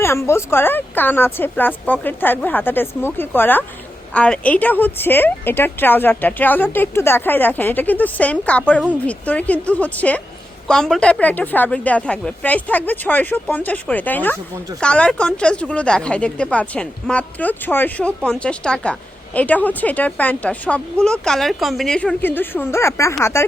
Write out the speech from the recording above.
Emboss করা, কান আছে, প্লাস পকেট থাকবে, হাতাটা স্মোকি করা। আর এইটা হচ্ছে এটা ট্রাউজারটা। ট্রাউজারটা একটু দেখাই, দেখেন এটা কিন্তু সেম কাপড় এবং ভিতরে কিন্তু হচ্ছে কম্বল টাইপের একটা ফ্যাব্রিক দেওয়া থাকবে। প্রাইস থাকবে 650 করে, তাই না? 650। কালার কন্ট্রাস্ট গুলো দেখায়, দেখতে পাচ্ছেন, মাত্র 650 টাকা। এটা হচ্ছে এটার প্যান্টটা। সবগুলো কালার কম্বিনেশন কিন্তু সুন্দর। আপনার হাতার।